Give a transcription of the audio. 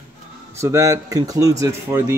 So that concludes it for the